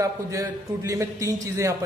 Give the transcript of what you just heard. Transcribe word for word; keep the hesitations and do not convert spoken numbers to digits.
आपको जो है टोटली में तीन चीज़ें यहाँ पर।